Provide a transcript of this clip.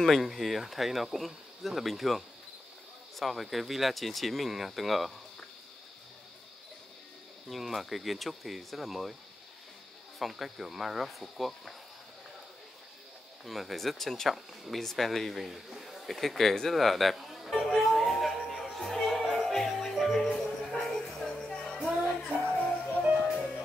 Mình thì thấy nó cũng rất là bình thường so với cái Villa 99 mình từng ở. Nhưng mà cái kiến trúc thì rất là mới, phong cách kiểu Marriott Phú Quốc. Nhưng mà phải rất trân trọng Bin Spenley vì cái thiết kế rất là đẹp.